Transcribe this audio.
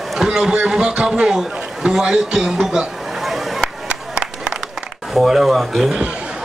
Buno bwe bubaka bwo bwe waleka embuga. Muwala wange.